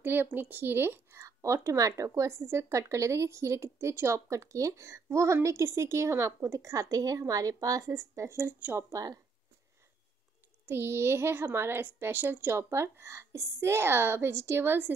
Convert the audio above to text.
के लिए अपनी खीरे और टमाटर को ऐसे से कट कर लेते हैं कि खीरे कितने चॉप कट किए वो हमने किससे किए हम आपको दिखाते हैं। हमारे पास है स्पेशल चॉपर, तो ये है हमारा स्पेशल चॉपर। इससे वेजिटेबल्स।